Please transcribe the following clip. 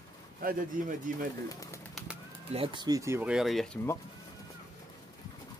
هذا ديما ديما العكس فيه تيبغي يريح تما.